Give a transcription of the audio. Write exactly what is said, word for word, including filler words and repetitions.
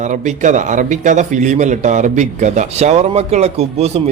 അറബിക്കഥ, അറബിക്കഥ ഫിലിമല്ല കേട്ടോ, അറബിക്കഥ. ഷവർമക്കുള്ള കുബൂസും.